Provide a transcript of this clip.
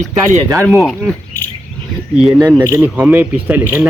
45,000માં. એના નજરની સામે 45,000.